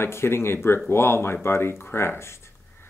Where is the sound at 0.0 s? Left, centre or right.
Left.